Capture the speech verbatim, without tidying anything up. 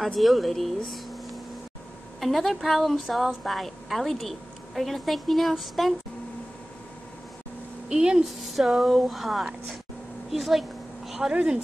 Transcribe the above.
Adieu, ladies. Another problem solved by Allie D. Are you gonna thank me now, Spence? Ian's so hot. He's like hotter than